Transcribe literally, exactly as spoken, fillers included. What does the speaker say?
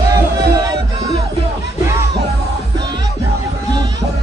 Let's go.